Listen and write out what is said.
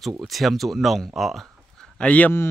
zuqc qiemx zuqc nongc orqc. Yiem